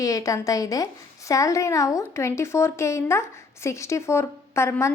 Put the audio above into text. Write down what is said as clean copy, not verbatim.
8 ಅಂತ ಇದೆ. ಸ್ಯಾಲ್ರಿ ನಾವು 24Kಯಿಂದ 64 ಪರ್ ಮಂತ್.